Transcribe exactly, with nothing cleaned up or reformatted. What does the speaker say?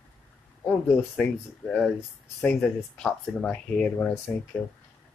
One of those things, uh, things that just pops into my head when I think of.